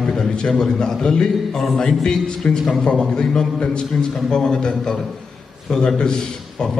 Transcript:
ಇದೆ ಅಲ್ಲಿ ಚೇಂಬರಿಂದ. ಅದರಲ್ಲಿ ಅವರು 90 ಸ್ಕ್ರೀನ್ಸ್ ಕನ್ಫರ್ಮ್ ಆಗಿದೆ, ಇನ್ನೊಂದು 10 ಸ್ಕ್ರೀನ್ಸ್ ಕನ್ಫರ್ಮ್ ಆಗುತ್ತೆ ಅಂತವ್ರೆ. So that is.